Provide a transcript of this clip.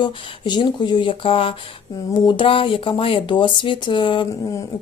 Жінкою, яка мудра, яка має досвід.